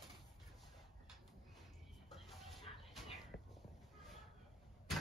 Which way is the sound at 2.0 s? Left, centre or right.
Centre.